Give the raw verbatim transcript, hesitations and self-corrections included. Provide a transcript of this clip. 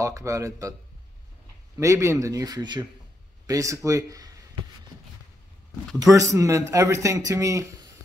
Talk about it, but maybe in the near future. Basically, the person meant everything to me.